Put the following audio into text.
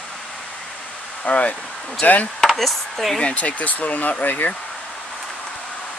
Alright, then this thing. You're going to take this little nut right here.